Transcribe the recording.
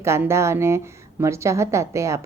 કાંદા અને મરચાં હતા તે.